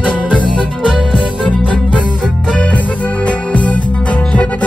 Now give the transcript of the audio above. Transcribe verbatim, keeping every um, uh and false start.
(no speech)